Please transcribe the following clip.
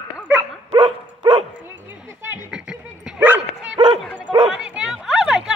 You decided you're too big to go on the table. You're gonna go on it now? Oh my God!